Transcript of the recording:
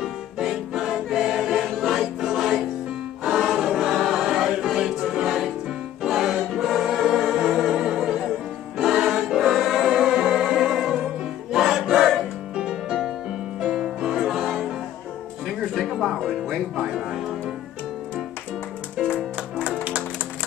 Make my bed and light the light. I'll arrive late tonight. Blackbird, blackbird, blackbird. Singers take a bow and wave bye-bye.